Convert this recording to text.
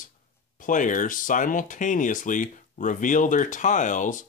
Players simultaneously reveal their tiles.